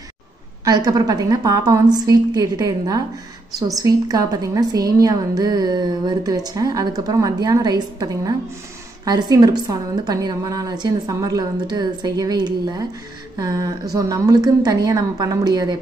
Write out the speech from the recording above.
அதுக்கப்புறம் பார்த்திங்கன்னா பாப்பா வந்து ஸ்வீட் கேட்டுகிட்டே இருந்தா. ஸோ ஸ்வீட்காக பார்த்திங்கன்னா சேமியா வந்து வறுத்து வச்சேன். அதுக்கப்புறம் மத்தியானம் ரைஸ் பார்த்திங்கன்னா அரிசி பருப்பு சாதம் வந்து பண்ணி ரொம்ப நாள் ஆச்சு. இந்த சம்மரில் வந்துட்டு செய்யவே இல்லை. ஸோ நம்மளுக்குன்னு தனியாக நம்ம பண்ண முடியாது.